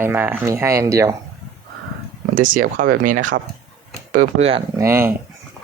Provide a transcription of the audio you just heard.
มามีให้อันเดียว มันจะเสียบเข้าแบบนี้นะครับ เพื่อนๆนี่